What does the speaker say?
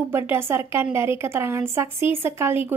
Berdasarkan dari keterangan saksi sekaligus.